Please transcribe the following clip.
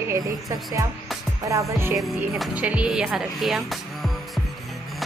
है, देख सकते हैं आप, बराबर शेप दिए है। तो चलिए यहाँ रखिए आप।